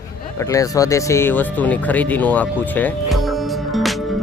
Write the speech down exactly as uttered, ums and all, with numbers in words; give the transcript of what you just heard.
એટલે સ્વદેશી વસ્તુની ખરીદીનું આખું છે.